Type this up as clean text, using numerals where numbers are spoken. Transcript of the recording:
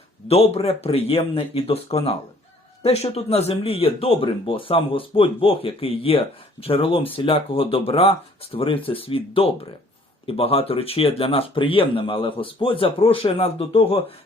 Добре, приємне і досконале. Те, що тут на землі, є добрим, бо сам Господь Бог, який є джерелом всілякого добра, створив цей світ добре. І багато речей є для нас приємними, але Господь запрошує нас до того,